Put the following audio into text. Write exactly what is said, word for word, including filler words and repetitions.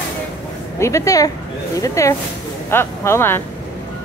Leave it there. Leave it there. Oh, hold on.